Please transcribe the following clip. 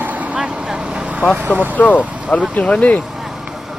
পাঁচটা মাত্র, আর বিক্রি হয়নি?